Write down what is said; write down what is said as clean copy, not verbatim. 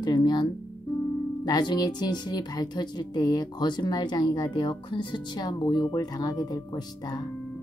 들면 나중에 진실이 밝혀질 때에 거짓말장이가 되어 큰 수치와 모욕을 당하게 될 것이다.